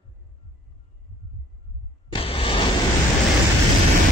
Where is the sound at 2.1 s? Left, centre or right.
Left.